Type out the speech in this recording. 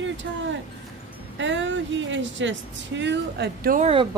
Tot. Oh, he is just too adorable.